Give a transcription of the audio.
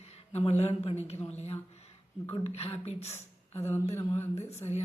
நம்ம லேர்ன் பண்ணிக்கணும் இல்லையா? குட் ஹேபிட்ஸ், அதை வந்து நம்ம வந்து சரியாக.